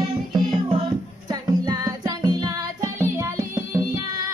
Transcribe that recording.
Tangila, tangila, talia, lia.